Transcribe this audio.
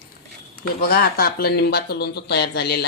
हे बघा, आता आपलं निंबाचं लोणचं तयार झालेलं.